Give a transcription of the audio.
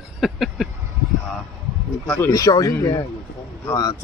啊，你小心点，有风。啊。